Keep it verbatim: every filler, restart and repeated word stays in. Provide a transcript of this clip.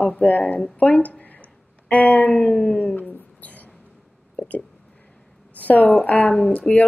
of the endpoint. And that's it. So um, we